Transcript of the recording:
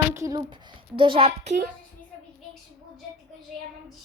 Lub do Żabki. Możesz mi zrobić większy budżet, tylko że ja mam dziś.